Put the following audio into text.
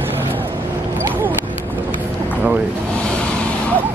Oh wait.